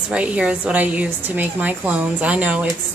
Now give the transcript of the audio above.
This right here is what I use to make my clones. I know it's